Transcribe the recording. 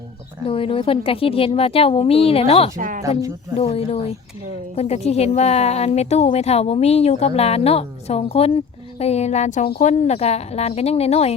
โดยเพิ่นก็คิดเห็นว่าเจ้าบ่มีแหละเนาะเพิ่นโดย โดย เพิ่นก็คิดเห็นว่าอันแม่ตู้แม่เฒ่าบ่มีอยู่กับหลานเนาะสองคนเอ้ยหลานสองคนแล้วก็หลานก็ยังน้อยๆ